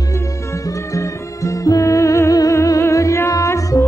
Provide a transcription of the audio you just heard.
Meriah.